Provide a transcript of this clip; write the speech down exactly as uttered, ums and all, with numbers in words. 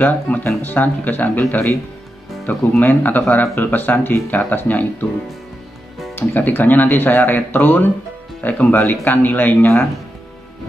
Kemudian pesan juga saya ambil dari dokumen atau variabel pesan di, di atasnya itu. Tiga-tiganya nanti saya return, saya kembalikan nilainya.